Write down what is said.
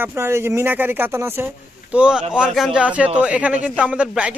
আপনার এই যে মিনাকারি কাতান আছে, তো অর্গানজা আছে। তো এখানে কিন্তু আমাদের ব্রাইট।